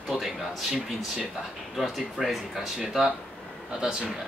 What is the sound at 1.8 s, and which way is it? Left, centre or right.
Speech, centre.